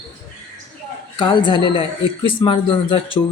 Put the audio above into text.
काल झालेल्या 21 मार्च 2024.